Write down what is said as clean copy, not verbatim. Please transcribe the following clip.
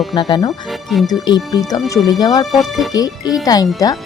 হোক না কেন, কিন্তু এই প্রীতম চলে যাওয়ার পর থেকে এই টাইমটা।